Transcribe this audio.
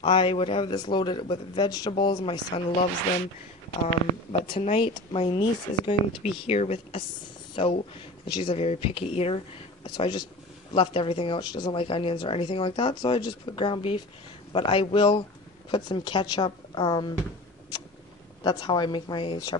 I would have this loaded with vegetables. My son loves them. But tonight, my niece is going to be here with us, and she's a very picky eater. So I just left everything out. She doesn't like onions or anything like that, so I just put ground beef. But I will put some ketchup. That's how I make my shepherd's.